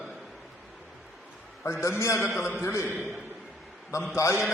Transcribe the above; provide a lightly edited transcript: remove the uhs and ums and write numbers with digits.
ಅಲ್ಲಿ ಡಮ್ಮಿ ಆಗತ್ತಲ್ಲ ಅಂತ ಹೇಳಿ ನಮ್ಮ ತಾಯಿಯನ್ನ.